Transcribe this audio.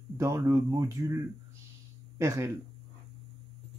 dans le module RL.